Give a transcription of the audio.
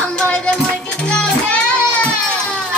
3倍でもいけちゃうね。